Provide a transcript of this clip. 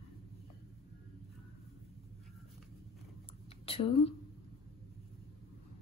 2.